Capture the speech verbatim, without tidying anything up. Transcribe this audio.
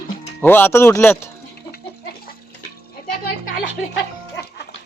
हो, आताच उठल्यात.